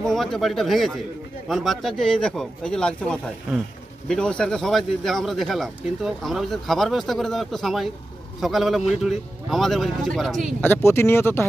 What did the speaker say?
বৌমার যে বাড়িটা ভেঙেছে, মানে বাচ্চার যে এই দেখো এই যে লাগছে মাথায়, বিডিও অফিসারকে সবাই আমরা দেখালাম, কিন্তু আমরা বলছি খাবার ব্যবস্থা করে দেবো একটু সাময়িক, সকালবেলা মুড়ি টুড়ি, আমাদের বাড়ি কিছু করার নেই। আচ্ছা, প্রতিনিয়ত তো।